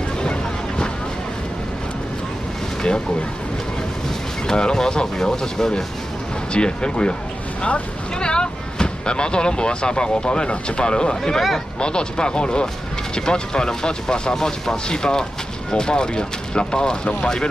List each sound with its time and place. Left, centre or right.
0.2 s boat: left
4.5 s speech: left
6.5 s speech: left